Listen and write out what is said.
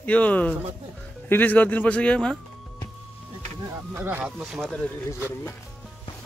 यो release गरिदिनुपर्छ कि मा? मेरो हातमा समातेर रिलिज गरौँ ल।